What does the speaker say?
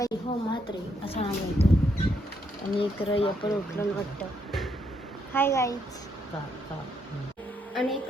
हो म्हात्रे असा नाव आहे तो. आणि इकडं आपण उठलं वाटतं. Hi guys. आणि.